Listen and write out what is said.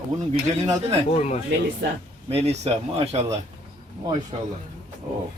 Bunun güzelin adı ne? Oy maşallah. Melisa. Melisa maşallah. Maşallah. Oh.